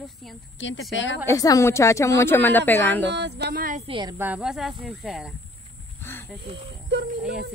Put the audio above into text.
Lo siento. ¿Quién te pega? Esa muchacha mucho me anda pegando. Vamos a decir, vamos a ser sincera. Sé sincera. Ella.